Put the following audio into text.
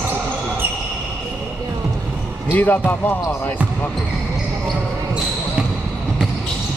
Nii ta peab maha raisk, fuck it.